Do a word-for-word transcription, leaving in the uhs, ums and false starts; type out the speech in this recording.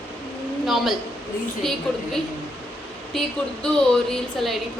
Normal tea ಕುಡಿದ್ವಿ. Tea ಕುಡಿದು reels ಎಲ್ಲ edit.